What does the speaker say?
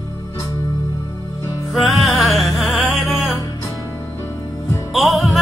Crying out on.